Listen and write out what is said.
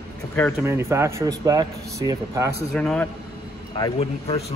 Compared to manufacturer spec, see if it passes or not. I wouldn't personally.